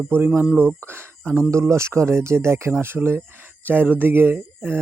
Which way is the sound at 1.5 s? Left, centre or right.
Right.